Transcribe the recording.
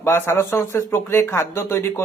বা সালোকসংশ্লেষ প্রক্রিয়ায় খাদ্য তৈরি।